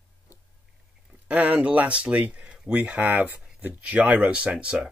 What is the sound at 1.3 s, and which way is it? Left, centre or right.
Speech, right.